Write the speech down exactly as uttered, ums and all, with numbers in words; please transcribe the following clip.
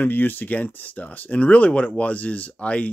to be used against us. And really what it was is I